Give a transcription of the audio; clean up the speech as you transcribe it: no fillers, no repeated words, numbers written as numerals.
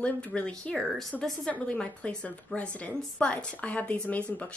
Lived really here, so this isn't really my place of residence, but I have these amazing bookshelves.